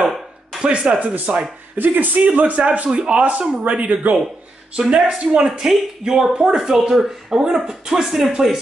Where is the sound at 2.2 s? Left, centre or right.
Right.